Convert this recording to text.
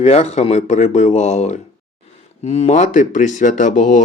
Цвяхами прибивали. Мати Пресвята.